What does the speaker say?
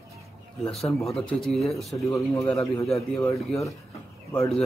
लहसुन बहुत अच्छी चीज़ है, उससे डिवॉर्मिंग वगैरह भी हो जाती है बर्ड की, और बर्ड जो।